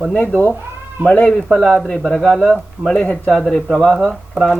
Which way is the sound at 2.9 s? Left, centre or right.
Centre.